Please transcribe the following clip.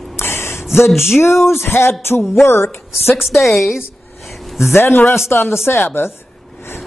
The Jews had to work 6 days, then rest on the Sabbath.